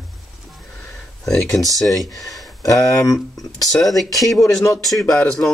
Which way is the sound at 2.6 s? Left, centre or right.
Left.